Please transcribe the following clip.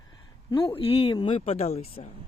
Ну і ми подалися.